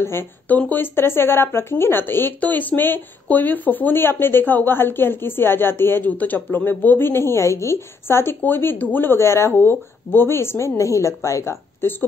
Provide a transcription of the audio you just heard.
हैं तो उनको इस तरह से अगर आप रखेंगे ना तो एक तो इसमें कोई भी फफूंदी आपने देखा होगा हल्की हल्की सी आ जाती है जूतों चप्पलों में, वो भी नहीं आएगी। साथ ही कोई भी धूल वगैरह हो वो भी इसमें नहीं लग पाएगा। तो इसको